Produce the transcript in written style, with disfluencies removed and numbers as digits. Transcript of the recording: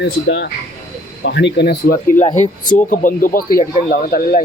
सुद्धा पाहणी करण्यास सुरुवात केलेली आहे. चोख बंदोबस्त या ठिकाणी लावण्यात आलेला आहे.